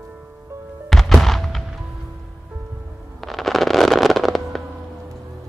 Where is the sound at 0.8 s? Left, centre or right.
Centre.